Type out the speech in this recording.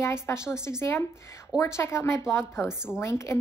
Specialist exam, or check out my blog post, link in